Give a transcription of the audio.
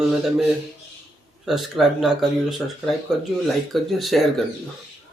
તમે સબસ્ક્રાઈબ ના કર્યું તો સબસ્ક્રાઈબ કરજો, લાઈક કરજો, શેર કરજો.